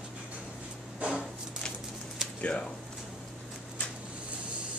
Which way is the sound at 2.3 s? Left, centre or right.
Left.